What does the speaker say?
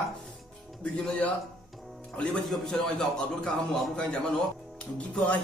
Dakemna ia Oliba TV Official-o anga upload ka·aha mo, upload ka·ani ja·mano gitko anga